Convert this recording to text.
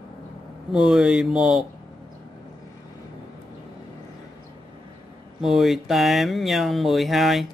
11 18 nhân 12.